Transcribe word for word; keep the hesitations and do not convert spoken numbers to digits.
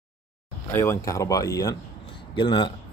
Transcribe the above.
أيضا كهربائيا. قلنا.